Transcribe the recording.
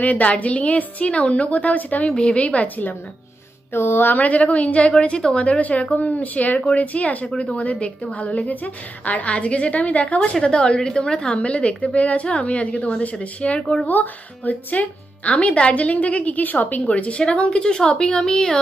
দার্জিলিংয়ে এসেছি না অন্য কোথাও সেটা আমি ভেবেই পাচ্ছিলাম না। তো আমরা যেরকম এনজয় করেছি তোমাদেরও সেরকম শেয়ার করেছি, আশা করি তোমাদের দেখতে ভালো লেগেছে। আর আজকে যেটা আমি দেখাবো সেটা তো অলরেডি তোমরা থাম্বনেলে দেখতে পেয়ে গেছো। আমি আজকে তোমাদের সাথে শেয়ার করব হচ্ছে আমি দার্জিলিং থেকে কি কি শপিং করেছি। সেরকম কিছু শপিং আমি